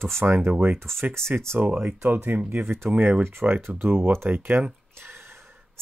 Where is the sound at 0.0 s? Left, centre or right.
Right.